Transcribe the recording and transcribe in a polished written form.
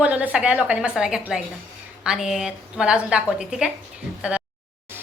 बोलवलं, सगळ्या लोकांनी मसाला घेतला एकदम. आणि तुम्हाला अजून दाखवते, ठीक आहे. तर.